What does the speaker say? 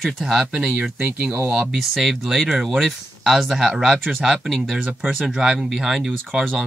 To happen and you're thinking, oh, I'll be saved later. What if as the rapture is happening, there's a person driving behind you whose car's on